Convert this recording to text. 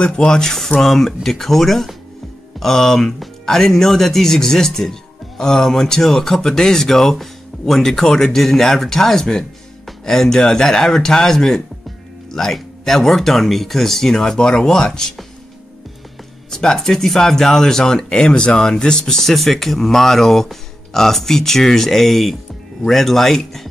Clip watch from Dakota. I didn't know that these existed until a couple of days ago when Dakota did an advertisement, and that advertisement, like, that worked on me because, you know, I bought a watch. It's about $55 on Amazon. This specific model features a red light.